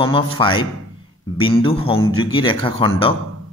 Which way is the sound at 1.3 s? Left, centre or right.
Centre.